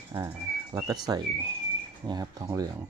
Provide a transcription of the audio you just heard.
เราก็ใส่ เนี่ยครับทองเหลือง